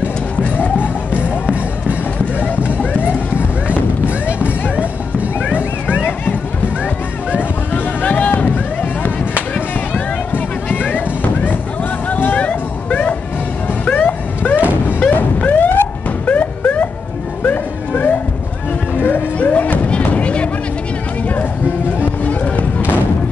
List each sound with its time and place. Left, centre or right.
0.0 s music: left
2.3 s a sound: left
5.9 s a sound: left
7.7 s boat: left
10.3 s boat: left
12.1 s music: left
13.9 s vehicle: left
14.9 s a sound: left
17.4 s music: left
22.2 s music: left